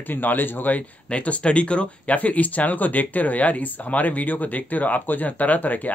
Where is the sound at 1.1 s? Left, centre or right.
Left.